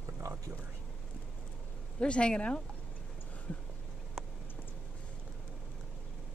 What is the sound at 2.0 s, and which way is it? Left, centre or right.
Speech, left.